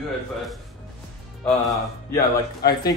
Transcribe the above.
Do it, but yeah, like I think.